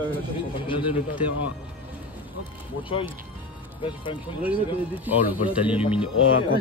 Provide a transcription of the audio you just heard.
Regardez le Terra. Oh, le Voltali lumineux. Oh, à quoi